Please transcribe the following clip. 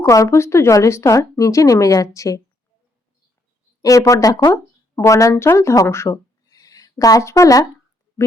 ভূগর্ভস্থ জলের স্তর নিচে নেমে যাচ্ছে। এরপর দেখো বনাঞ্চল ধ্বংস। গাছপালা।